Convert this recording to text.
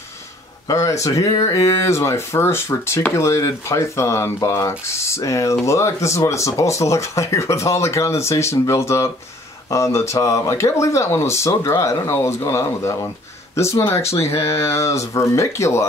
All right, so here is my first reticulated python box. And look, this is what it's supposed to look like with all the condensation built up on the top. I can't believe that one was so dry. I don't know what was going on with that one. This one actually has vermiculite.